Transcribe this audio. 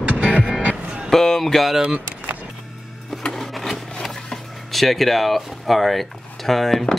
Boom, got him. Check it out. All right, time